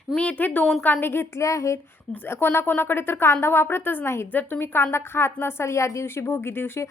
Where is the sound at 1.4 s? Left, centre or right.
Left.